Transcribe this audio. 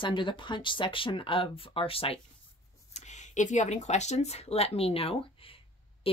Under the punch section of our site. If you have any questions, let me know.